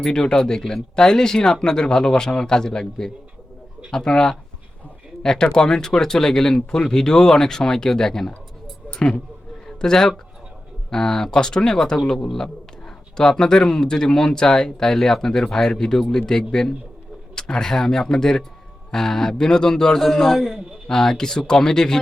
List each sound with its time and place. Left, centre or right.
0.0 s speech: centre
8.9 s speech: left
9.6 s speech: centre